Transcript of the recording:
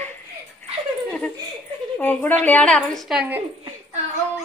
உன் கூட விளையாட ஆரம்பிச்சிட்டாங்க.